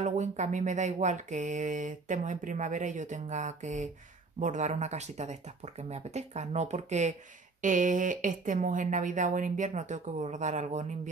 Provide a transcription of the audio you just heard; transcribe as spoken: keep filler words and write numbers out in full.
Halloween, que a mí me da igual que estemos en primavera y yo tenga que bordar una casita de estas porque me apetezca, no porque eh, estemos en Navidad o en invierno tengo que bordar algo en invierno.